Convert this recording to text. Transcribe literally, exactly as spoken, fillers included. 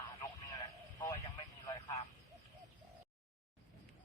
ลูกนี้แหละเพราะว่ายังไม่มีรอยข้าม